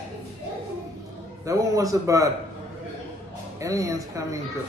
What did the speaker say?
That one was about aliens coming to